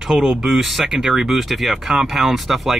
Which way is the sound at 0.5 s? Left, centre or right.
Centre.